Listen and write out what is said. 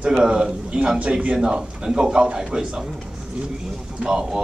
这个银行这一边呢，能够高抬贵手。哦，我。